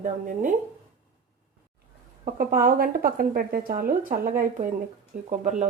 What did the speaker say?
దీన్ని ఒక పావు గంట పక్కన పెడితే చాలు, చల్లగా అయిపోయింది ఈ కొబ్బరిలో.